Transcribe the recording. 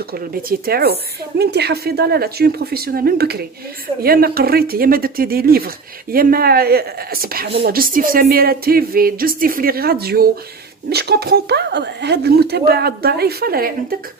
ال métier تاعو. Mais انت حفيظة لا لا، tu es professionnelle من بكري، يا ما قريتي، يا ما درتي des livres، يا ما سبحان الله جستي في سميرة تيفي، جستي في les radios. Mais je comprends pas هاد المتابعة الضعيفة اللي عندك.